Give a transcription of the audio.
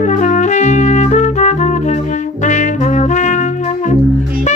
(no speech)